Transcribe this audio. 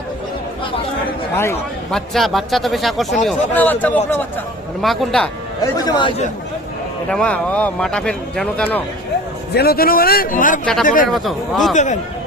ভাই, বাচ্চা বাচ্চা তো বেশ আকর্ষণীয়। মানে মা কোনটা? এটা মা। ও, মাটা ফের যেন তেন। যেন তেন মানে। বাচ্চাটা মনের মতো। দুধ দেখেন।